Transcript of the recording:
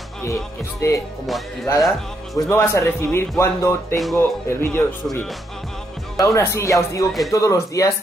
que esté como activada, pues no vas a recibir cuando tengo el vídeo subido. Aún así ya os digo que todos los días.